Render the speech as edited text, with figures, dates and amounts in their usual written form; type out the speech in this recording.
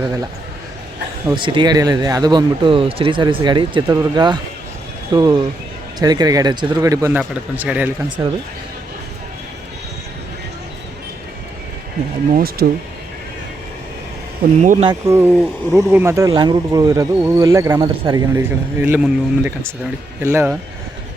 ಇರೋದೆಲ್ಲ. ಅವು ಸಿಟಿ ಗಾಡಿ ಎಲ್ಲ ಇದೆ. ಅದು ಬಂದ್ಬಿಟ್ಟು ಸಿಟಿ ಸರ್ವಿಸ್ ಗಾಡಿ, ಚಿತ್ರದುರ್ಗ ಟು ಚಳ್ಳಕೆರೆ ಗಾಡಿ. ಚಿತ್ರದುರ್ಗ ಗಾಡಿ ಬಂದು ಆಪಾಡ ಫ್ರೆಂಡ್ಸ್ ಗಾಡಿಯಲ್ಲಿ ಕಾಣಿಸ್ತಾ ಇರೋದು. ಆಲ್ಮೋಸ್ಟು ಒಂದು 3-4 ರೂಟ್ಗಳು ಮಾತ್ರ ಲಾಂಗ್ ರೂಟ್ಗಳು ಇರೋದು. ಉಳಿದೆಲ್ಲ ಗ್ರಾಮಾಂತರ ಸಾರಿಗೆ ನೋಡಿ. ಈ ಕಡೆ ಇಲ್ಲಿ ಮುಂದೆ ಮುಂದೆ ಕಾಣಿಸ್ತದೆ ನೋಡಿ ಎಲ್ಲ.